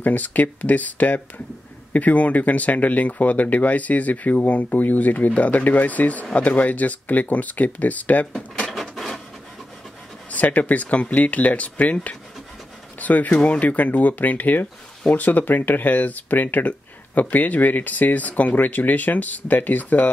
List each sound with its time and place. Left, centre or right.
0.0 s speech: left
8.9 s a sound: centre
10.3 s speech: left